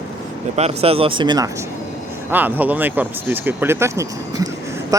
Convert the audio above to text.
Тепер все зовсім інакше. А, головний корпус Львівської політехніки.